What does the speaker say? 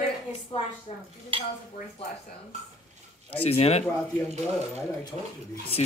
In splash zones. You should tell us if we're in splash zones. Susanna? I brought the umbrella, right? I told you.